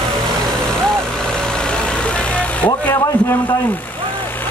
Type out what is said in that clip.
Okay भाई, same time.